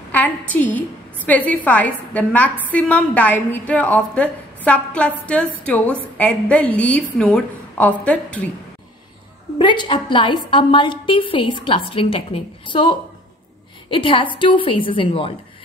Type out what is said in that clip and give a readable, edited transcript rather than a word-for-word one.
And T specifies the maximum diameter of the subcluster stores at the leaf node of the tree. Bridge applies a multi-phase clustering technique. So it has two phases involved.